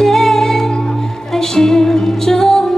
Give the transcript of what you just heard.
还是终。